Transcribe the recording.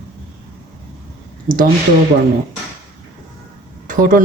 দন্ত বর্ণ। ঠোঁট।